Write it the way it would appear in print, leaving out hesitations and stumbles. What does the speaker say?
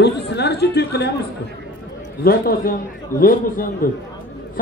O'zi sizlar uchun to'y qilyapmiz-ku. Zot olsin, zo'r bo'lsin deb.